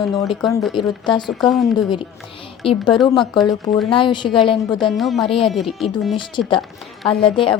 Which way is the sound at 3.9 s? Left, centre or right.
Left.